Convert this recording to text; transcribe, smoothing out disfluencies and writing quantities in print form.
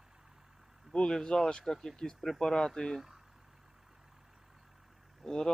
Були в залишках якісь препарати.